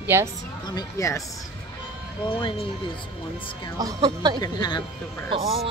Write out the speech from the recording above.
Yes? Yes. All I need is one scallop, and you can have the rest. All